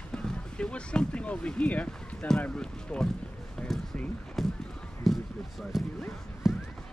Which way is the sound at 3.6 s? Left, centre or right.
Centre.